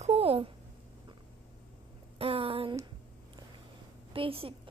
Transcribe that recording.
Cool. And basic.